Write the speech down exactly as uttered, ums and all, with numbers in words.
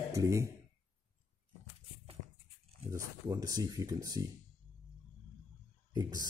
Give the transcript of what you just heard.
I just want to see if you can see. Exactly.